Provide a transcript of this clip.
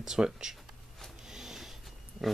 Switch.